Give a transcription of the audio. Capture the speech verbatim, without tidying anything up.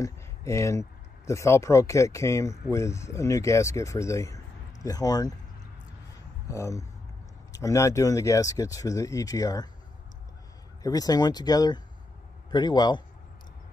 And the Felpro kit came with a new gasket for the, the horn. Um, I'm not doing the gaskets for the E G R. Everything went together pretty well.